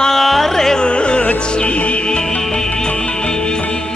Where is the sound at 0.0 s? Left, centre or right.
Centre.